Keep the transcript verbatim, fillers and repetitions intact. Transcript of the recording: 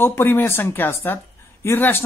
अपरिमेय संख्या असतात, इररॅशनल.